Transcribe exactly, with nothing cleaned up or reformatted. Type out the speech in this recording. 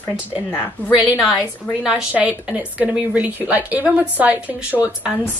printed in there. Really nice, really nice shape, and it's gonna be really cute. Like even with cycling shorts and